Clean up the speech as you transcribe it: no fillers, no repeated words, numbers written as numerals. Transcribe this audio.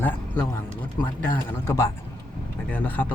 และระหว่างรถมาสด้ากับรถกระบะ เหมือนเดิมนะครับ